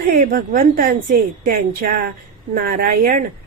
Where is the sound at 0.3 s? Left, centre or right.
Right.